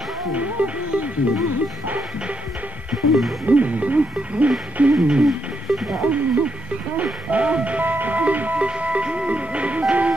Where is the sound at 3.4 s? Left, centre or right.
Right.